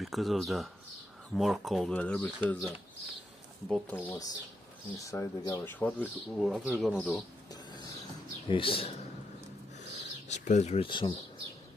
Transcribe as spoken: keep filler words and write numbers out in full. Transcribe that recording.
Because of the more cold weather, because the bottle was inside the garage. What we what we're gonna do is spread with some.